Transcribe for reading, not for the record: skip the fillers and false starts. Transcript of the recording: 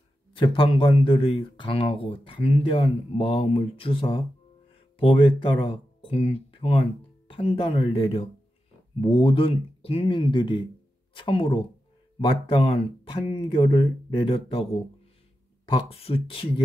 재판관들의 강하고 담대한 마음을 주사 법에 따라 공평한 판단을 내려 모든 국민들이 참으로 마땅한 판결을 내렸다고 박수치게.